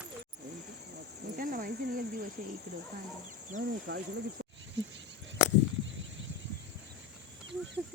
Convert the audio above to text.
मग त्यांना माहिती नाही, एक दिवस आहे इकडं कांदा. नाही नाही, काय लगेच.